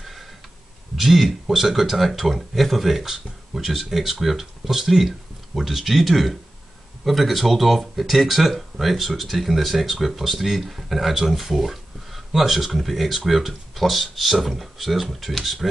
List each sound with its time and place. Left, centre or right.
0.0 s tick-tock: centre
0.9 s speech: centre